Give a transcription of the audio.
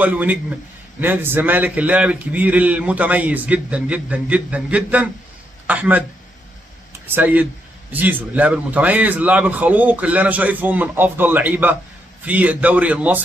ونجم نادي الزمالك، اللاعب الكبير المتميز جدا جدا جدا جدا أحمد سيد زيزو، اللاعب المتميز، اللاعب الخلوق اللي أنا شايفه من أفضل لعيبة في الدوري المصري.